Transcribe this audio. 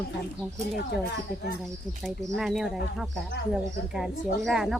ฝันของคุณยายจอยสิเป็นอย่างไรเป็นไปเป็นมาแนวใดเฮากะเพื่อบ่เป็นการเสียเวลาเนาะ